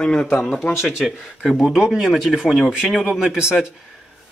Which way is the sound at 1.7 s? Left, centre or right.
Centre.